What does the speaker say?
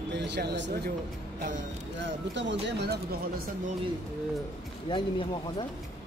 Inshaalloh. Bu tomonda ham mana, xudo xohlasa, новый, yangi mehmonxona.